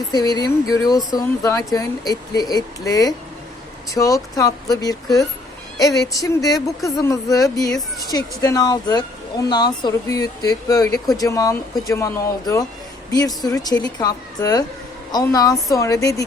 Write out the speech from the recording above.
Severim. Görüyorsun zaten etli etli. Çok tatlı bir kız. Evet, şimdi bu kızımızı biz çiçekçiden aldık. Ondan sonra büyüttük. Böyle kocaman kocaman oldu. Bir sürü çelik attı. Ondan sonra dedik.